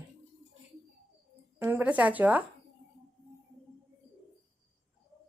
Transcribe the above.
ഇവിടെ ചാച്ചുവാ.